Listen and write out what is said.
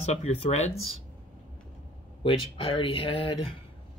Up your threads, which I already had.